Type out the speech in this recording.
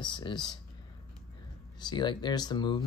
This is, see, like there's the movement.